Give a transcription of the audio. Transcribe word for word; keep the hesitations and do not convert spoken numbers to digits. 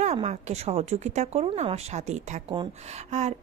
আমাকে সহযোগিতা করুন, আমার সাথেই থাকুন। আর।